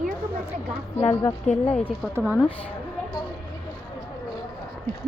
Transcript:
লালবাগ কেল্লা, এই যে কত মানুষ।